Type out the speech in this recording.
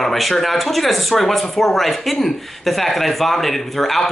On my shirt. Now, I told you guys the story once before where I've hidden the fact that I vomited with her out.